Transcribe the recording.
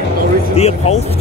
The upholstery.